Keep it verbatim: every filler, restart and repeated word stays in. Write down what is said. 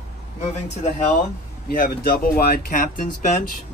Moving to the helm, you have a double wide captain's bench.